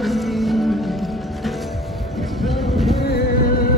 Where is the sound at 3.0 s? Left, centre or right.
Left.